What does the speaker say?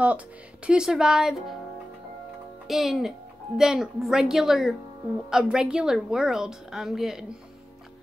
To survive in than a regular world. I'm good.